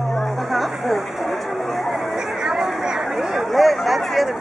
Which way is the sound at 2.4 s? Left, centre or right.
Centre.